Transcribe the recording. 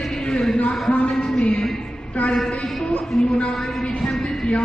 You that is not common to man. God is faithful, and he will not let you be tempted beyond.